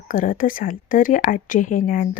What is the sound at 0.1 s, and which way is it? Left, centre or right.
Speech, left.